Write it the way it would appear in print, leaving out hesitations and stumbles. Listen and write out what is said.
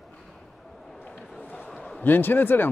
眼前的这两。